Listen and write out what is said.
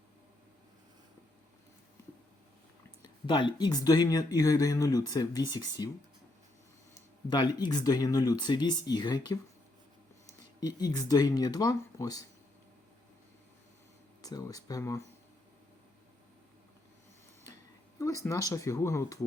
Далі x дорівнює y дорівнює 0 — це вісь іксів. Далі x дорівнює 0 — це вісь y. І x дорівнює 2, ось. Це ось прямо. І ось наша фігура утворюється.